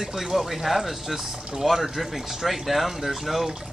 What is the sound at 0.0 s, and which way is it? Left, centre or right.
Speech, centre.